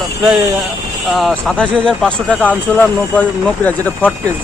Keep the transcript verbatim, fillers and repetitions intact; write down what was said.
প্রায় সাতাশি হাজার পাঁচশো টাকা আনসোল আর no no price, যেটা ফ্রড কেস।